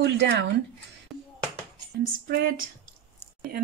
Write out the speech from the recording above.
Cool down and spread. And